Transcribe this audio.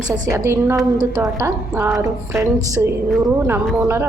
ಸಸಿ. ಅದು ಇನ್ನೊಂದು ತೋಟ. ಅವರು ಫ್ರೆಂಡ್ಸ್, ಇವರು ನಮ್ಮೂನವರು.